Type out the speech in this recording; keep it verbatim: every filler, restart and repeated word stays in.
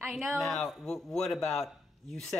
I know. Now, w- what about, you said